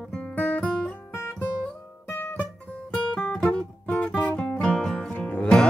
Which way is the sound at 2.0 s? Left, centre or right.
Left.